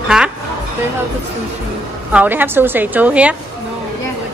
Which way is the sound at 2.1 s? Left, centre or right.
Centre.